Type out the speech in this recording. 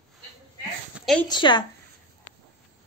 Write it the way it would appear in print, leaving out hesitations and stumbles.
8 siya.